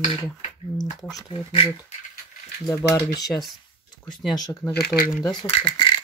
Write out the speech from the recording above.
Мире. Так что вот мы тут для Барби сейчас вкусняшек наготовим, да, Софка?